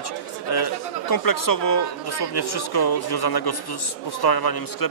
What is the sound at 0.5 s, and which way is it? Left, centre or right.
A man's voice, left.